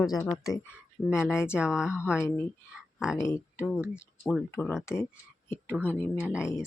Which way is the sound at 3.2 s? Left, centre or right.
Centre.